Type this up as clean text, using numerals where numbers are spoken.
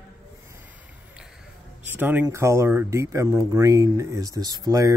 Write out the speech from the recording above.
Stunning color, deep emerald green is this flare.